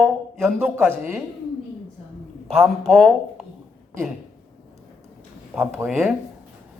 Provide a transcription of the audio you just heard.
연도까지 반포 1. 반포 1.